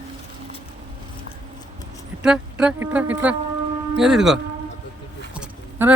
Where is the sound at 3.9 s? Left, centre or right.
Centre.